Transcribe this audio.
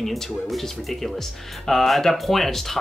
Into it, which is ridiculous. At that point, I just